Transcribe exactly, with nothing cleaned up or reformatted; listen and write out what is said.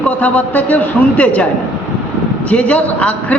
কথাবার্তা কেউ শুনতে চায় না, যে যার আখড়ে।